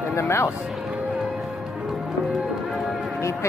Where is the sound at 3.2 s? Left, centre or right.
Left.